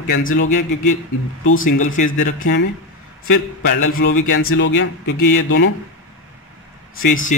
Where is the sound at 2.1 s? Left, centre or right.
Left.